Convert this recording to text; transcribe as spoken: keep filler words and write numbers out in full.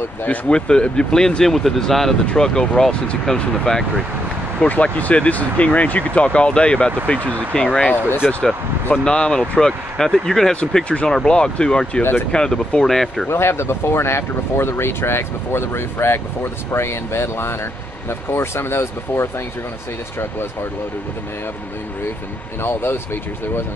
There. Just with the, it blends in with the design of the truck overall since it comes from the factory. Of course, like you said, this is a King Ranch. You could talk all day about the features of the King Ranch, but oh, this, just a phenomenal truck. And I think you're gonna have some pictures on our blog too, aren't you? Of the kind of the before and after. We'll have the before and after, before the retracts, before the roof rack, before the spray-in bed liner. And of course, some of those before things you're gonna see, this truck was hard loaded with the nav and the moonroof and, and all those features. There wasn't